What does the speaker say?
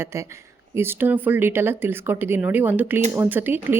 ಇಷ್ಟನ್ನು ಫುಲ್ ಡೀಟೇಲಾಗಿ ತಿಳಿಸ್ಕೊಟ್ಟಿದ್ದೀನಿ ನೋಡಿ. ಒಂದು ಸತಿ ಕ್ಲೀನ್.